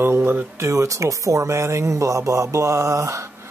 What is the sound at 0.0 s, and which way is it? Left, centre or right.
Speech, right.